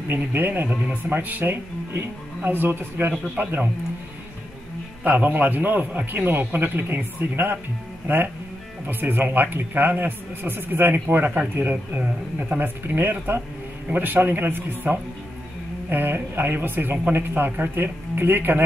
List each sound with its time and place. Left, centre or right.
0.1 s a man's voice: right
0.7 s speech: centre
1.1 s a man's voice: right
5.0 s a man's voice: right
8.8 s a man's voice: right